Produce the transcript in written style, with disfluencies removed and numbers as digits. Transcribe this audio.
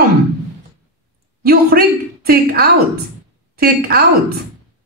From. يخرج take out، take out.